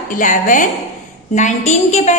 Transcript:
11, 19 के पहले।